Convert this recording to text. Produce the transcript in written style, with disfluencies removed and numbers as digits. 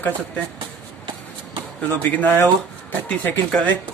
कर सकते हैं। चलो बिगिनर है वो 30 सेकंड करें।